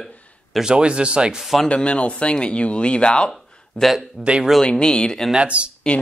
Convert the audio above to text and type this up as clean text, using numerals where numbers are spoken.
There's always this like fundamental thing that you leave out that they really need, and that's in